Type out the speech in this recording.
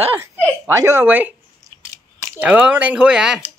Bỏ xuống rồi Quy. Trời ơi nó đen thui à.